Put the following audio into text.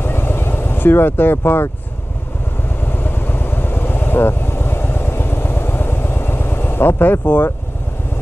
She's right there parked. Yeah. I'll pay for it.